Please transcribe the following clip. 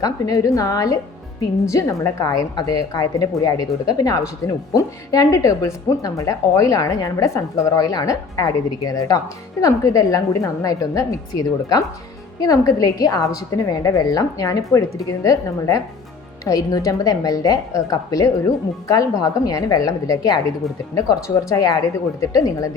പിന്നെ ഒരു 4 പിഞ്ച് നമ്മുടെ കായം, അത് കായത്തിന്റെ പൊടി ആഡ് ചെയ്ത് കൊടുക്കുക. പിന്നെ ആവശ്യത്തിന് ഉപ്പും 2 ടേബിൾ സ്പൂൺ നമ്മുടെ ഓയിലാണ്, ഞാനിവിടെ സൺഫ്ലവർ ഓയിലാണ് ആഡ് ചെയ്തിരിക്കുന്നത് കേട്ടോ. ഇനി നമുക്കിതെല്ലാം കൂടി നന്നായിട്ടൊന്ന് മിക്സ് ചെയ്ത് കൊടുക്കാം. ഇനി നമുക്കിതിലേക്ക് ആവശ്യത്തിന് വേണ്ട വെള്ളം, ഞാനിപ്പോൾ എടുത്തിരിക്കുന്നത് നമ്മുടെ 250 ml കപ്പിൽ ഒരു മുക്കാൽ ഭാഗം ഞാൻ വെള്ളം ഇതിലേക്ക് ആഡ് ചെയ്ത് കൊടുത്തിട്ടുണ്ട്. കുറച്ച് കുറച്ചായി ആഡ് ചെയ്ത് കൊടുത്തിട്ട് നിങ്ങൾ എന്ത്